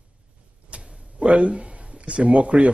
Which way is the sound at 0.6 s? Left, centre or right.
Right.